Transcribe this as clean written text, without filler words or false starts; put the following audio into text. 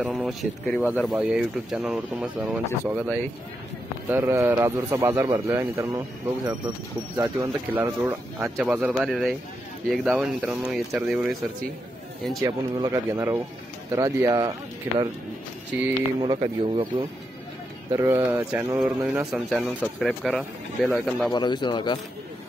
मित्रांनो, शेतकरी बाजार भाव या यूट्यूब चॅनलवर तुम्हा सर्वांचे स्वागत आहे. तर राजूरचा बाजार भरलेला आहे मित्रांनो, बघू शकता खूप जातीवंत खिलार जोड आजच्या बाजारात आलेला आहे. एक दावण मित्रांनो HR Deore सरची, यांची आपण मुलाखत घेणार आहोत. तर आधी या खिलारची मुलाखत घेऊ आपण. तर चॅनलवर नवीन असाल चॅनल सबस्क्राईब करा, बेल आयकॉन दाबायला विसरू नका.